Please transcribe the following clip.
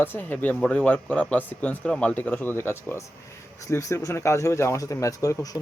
আছে, heavy embroidery work করা, plus sequence করা, মাল্টি কালার সুতো দিয়ে কাজ করা আছে। স্লিভসের পোর্শনে কাজ হবে, যা আমার সাথে ম্যাচ করে খুব সুন্দর।